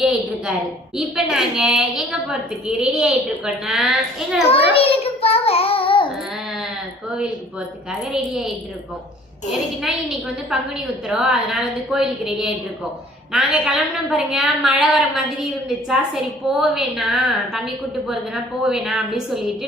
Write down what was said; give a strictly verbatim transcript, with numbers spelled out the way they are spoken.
ஆயிட்டு இருக்காரு. இப்ப நாங்க எங்க போறதுக்கு ரெடி ஆயிட்டு இருக்கோம்னா எங்க போறோம்? கோவிலுக்கு போவோம். ஆ, கோவிலுக்கு போறதுக்காக ரெடி ஆயிட்டு இருக்கோம். எதுக்குன்னா இன்னைக்கு வந்து பங்குனி உத்திரம், அதனால வந்து கோயிலுக்கு ரெடி ஆயிட்டு இருக்கோம். நாங்க கிளம்புனோம் பாருங்க, மழை வர மாதிரி இருந்துச்சா, சரி போவேணா, தம்பி கூட்டு போறதுன்னா போவேணா அப்படின்னு சொல்லிட்டு.